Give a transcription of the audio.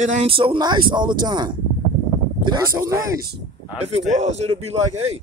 It ain't so nice all the time. It ain't so nice. If it was, it'll be like, hey,